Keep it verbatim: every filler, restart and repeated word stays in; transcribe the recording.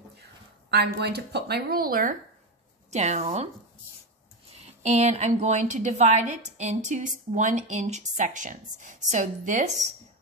I'm going to put my ruler down and I'm going to divide it into one inch sections. So this